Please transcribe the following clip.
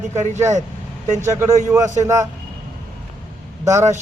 अधिकारी जे आहेत त्यांच्याकडे युवा सेना धाराशिव.